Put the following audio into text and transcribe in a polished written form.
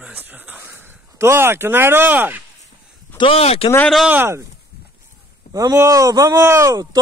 Toque, Nairobi! Toque, Nairobi! Vamos, vamos!